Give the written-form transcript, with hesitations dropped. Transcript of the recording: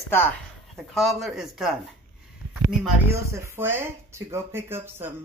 Está. The cobbler is done. Mi marido se fue to go pick up some.